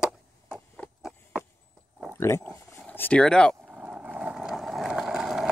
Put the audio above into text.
Ready? Steer it out.